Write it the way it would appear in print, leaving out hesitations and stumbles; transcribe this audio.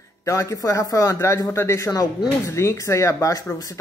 Então aqui foi Rafael Andrade, vou estar deixando alguns links aí abaixo para você.